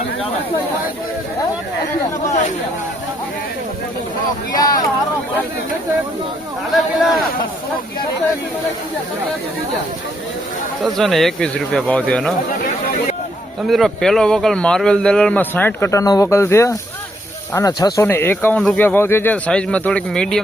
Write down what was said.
621 રૂપિયા ભાવ થયો એનો. તો મિત્રો, પહેલો વકલ માર્વેલ દલાલમાં 60 કટ્ટાનો વકલ છે. આના 651 રૂપિયા ભાવ થયો છે. સાઈઝમાં થોડીક મીડિયમ.